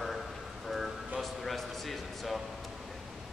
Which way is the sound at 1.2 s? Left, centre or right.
Centre.